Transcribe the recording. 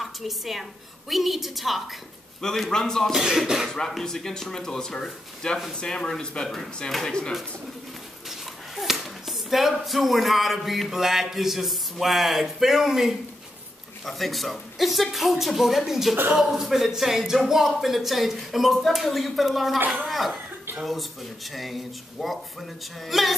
Talk to me, Sam. We need to talk. Lily runs off stage as rap music instrumental is heard. Def and Sam are in his bedroom. Sam takes notes. Step two in how to be black is your swag. Feel me? I think so. It's your culture, bro. That means your clothes finna change, your walk finna change, and most definitely you finna learn how to rap. Clothes finna change, walk finna change. Man,